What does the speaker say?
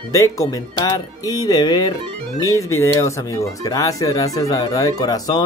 De comentar y de ver mis videos, amigos. Gracias, gracias, la verdad, de corazón.